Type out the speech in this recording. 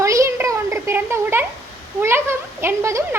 ஒளி என்ற ஒன்று பிறந்தவுடன் உலகம் என்பதும்.